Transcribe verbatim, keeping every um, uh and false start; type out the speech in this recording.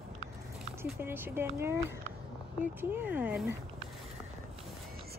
Did you finish your dinner? You did.